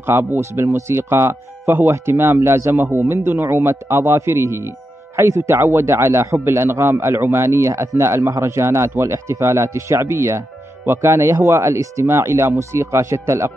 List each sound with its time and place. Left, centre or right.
0.0 s speech: right